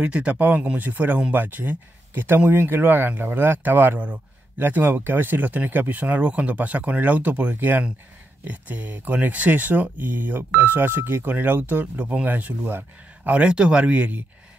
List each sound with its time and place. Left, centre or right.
0.0 s speech: right
13.3 s speech: right